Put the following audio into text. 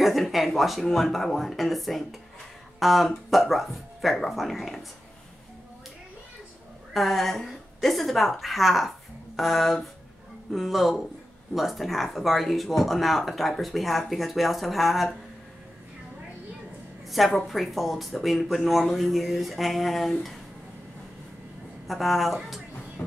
Than hand washing one by one in the sink. But rough, very rough on your hands. This is about half of, a little less than half of our usual amount of diapers we have, because we also have several pre-folds that we would normally use and about